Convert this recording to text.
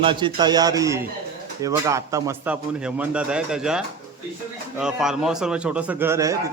जेवणाची तयारी. हे बघा, आता मस्त आपण हेमंत दादा आहे, त्याच्या फार्म हाऊसवर छोटंसं घर आहे तिथे.